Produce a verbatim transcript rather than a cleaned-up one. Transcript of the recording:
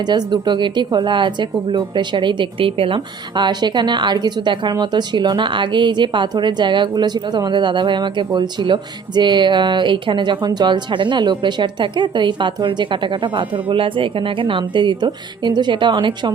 Just দুটো গেটই খোলা আছে, খুব লো প্রেশারেই দেখতেই পেলাম। আর সেখানে আর কিছু দেখার মতো ছিল না। আগে এই যে পাথরের জায়গাগুলো ছিল, তোমাদের দাদাভাই আমাকে বলছিল যে এইখানে যখন জল ছাড়ে না, লো প্রেশার থাকে, তো এই পাথর যে কাটা কাটা পাথরগুলো আছে এখানে আগে নামতে দিত, কিন্তু সেটা অনেক সময়।